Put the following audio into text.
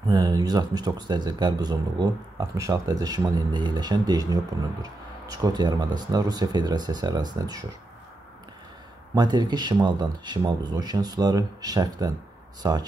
169 dərəcə qərb uzunluğu, 66 dərəcə şimal enində yerləşən Dejnyov burnudur. Çukot yarımadasında Rusiya Federasiyası ərazisinə düşür. Materiki şimaldan Şimal Buzlu okean suları, şərqdən Sakit.